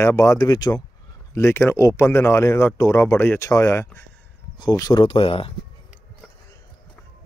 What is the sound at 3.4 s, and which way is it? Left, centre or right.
Speech, left.